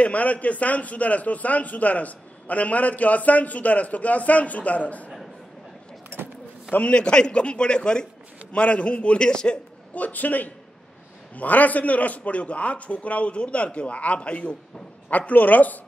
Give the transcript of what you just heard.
મહારાજ કે શાંત સુધારસ તો શાંત સુધારસ, અને મહારાજ કે અશાંત સુધારસ તો કે અશાંત સુધારસ. તમને કઈ ગમ પડે ખરી? મહારાજ હું બોલીએ છે? કુછ નહીં. મહારાજ સાહેબને રસ પડ્યો કે આ છોકરાઓ જોરદાર કેવા, આ ભાઈઓ આટલો રસ.